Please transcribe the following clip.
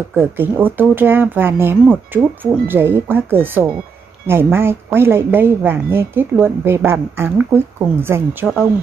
Cửa kính ô tô ra và ném một chút vụn giấy qua cửa sổ. Ngày mai quay lại đây và nghe kết luận về bản án cuối cùng dành cho ông.